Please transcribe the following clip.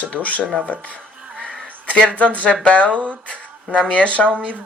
Duszy nawet. Twierdząc, że bełt namieszał mi w